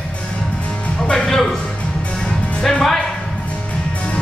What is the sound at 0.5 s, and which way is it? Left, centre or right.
Music, left.